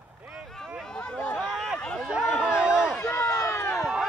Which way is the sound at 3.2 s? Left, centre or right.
Centre.